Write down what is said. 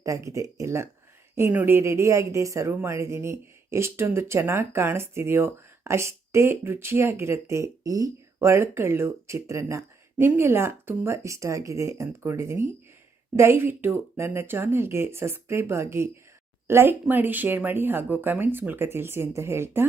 ಆಗಿದೆ ಎಲ್ಲ. ಈಗ ನೋಡಿ, ರೆಡಿಯಾಗಿದೆ, ಸರ್ವ್ ಮಾಡಿದ್ದೀನಿ. ಎಷ್ಟೊಂದು ಚೆನ್ನಾಗಿ ಕಾಣಿಸ್ತಿದೆಯೋ ಅಷ್ಟೇ ರುಚಿಯಾಗಿರುತ್ತೆ ಈ ಒಳಕಳ್ಳು ಚಿತ್ರಾನ್ನ. ನಿಮಗೆಲ್ಲ ತುಂಬ ಇಷ್ಟ ಆಗಿದೆ ಅಂದ್ಕೊಂಡಿದ್ದೀನಿ. ದಯವಿಟ್ಟು ನನ್ನ ಚಾನೆಲ್ಗೆ ಸಬ್ಸ್ಕ್ರೈಬ್ ಆಗಿ, ಲೈಕ್ ಮಾಡಿ, ಶೇರ್ ಮಾಡಿ ಹಾಗೂ ಕಮೆಂಟ್ಸ್ ಮೂಲಕ ತಿಳಿಸಿ ಅಂತ ಹೇಳ್ತಾ.